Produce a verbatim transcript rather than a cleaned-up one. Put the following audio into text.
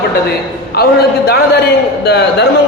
பட்டது. அவர்களுக்கு தானதாரியம் தர்மங்கள்.